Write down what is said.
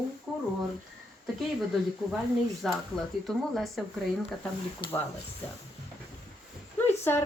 Курорт, такий водолікувальний заклад, і тому Леся Українка там лікувалася. Ну і церква.